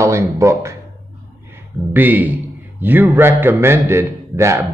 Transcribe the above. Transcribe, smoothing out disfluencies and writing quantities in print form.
Book. B. You recommended that.